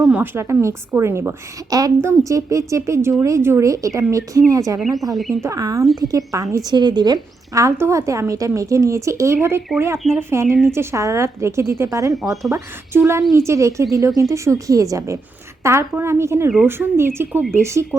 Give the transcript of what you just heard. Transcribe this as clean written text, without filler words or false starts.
মশলাটা মিক্স করে নিব। একদম চেপে চেপে জোরে জোরে এটা মেখে নেওয়া যাবে না, তাহলে কিন্তু আম থেকে পানি ছেড়ে দিবে। আলতো হাতে আমি এটা মেখে নিয়েছি। এইভাবে করে আপনারা ফ্যানের নিচে সারা রাত রেখে দিতে পারেন, অথবা চুলার নিচে রেখে দিলেও কিন্তু শুকিয়ে যাবে। তারপর আমি এখানে রসুন দিয়েছি খুব বেশি।